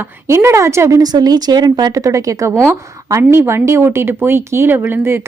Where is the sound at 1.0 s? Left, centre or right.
Right.